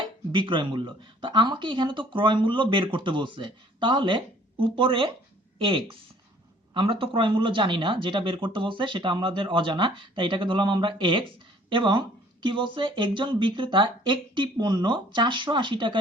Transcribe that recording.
বিক্রয় মূল্য। তো আমাকে এখানে তো ক্রয় মূল্য বের করতে বলছে, তাহলে উপরে এক্স, আমরা তো ক্রয় মূল্য জানি না, যেটা বের করতে বলছে সেটা আমাদের অজানা, তাই এটাকে ধরলাম আমরা এক্স। এবং কি বলছে, একজন বিক্রেতা একটি পণ্য 480 টাকায়।